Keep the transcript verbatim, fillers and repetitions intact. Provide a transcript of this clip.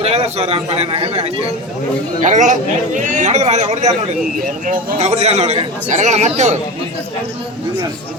ಯಾರಗಳ? ನೋಡಿದ್ರ ಅವ್ರದ್ದು ಯಾರು ನೋಡಿ, ಅವ್ರದ್ದು ಯಾರು ನೋಡಿ. ಯಾರಗಳ ಮತ್ತೆ ಅವರು?